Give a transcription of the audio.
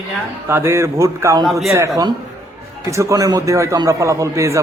তাদের vote count হচ্ছে এখন, কিছুক্ষণের মধ্যে হয়তো আমরা ফলাফল পেয়ে যাব।